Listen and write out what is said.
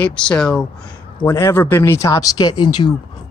So whenever Bimini tops get into